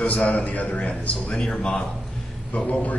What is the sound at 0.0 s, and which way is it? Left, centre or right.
A man's voice, left.